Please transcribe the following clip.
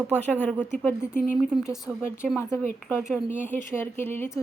अशा घरगुती पद्धतीने मी तुमच्यासोबत जे माझं weight loss journey आहे हे शेअर केलेलीच.